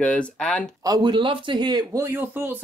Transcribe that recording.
And I would love to hear what your thoughts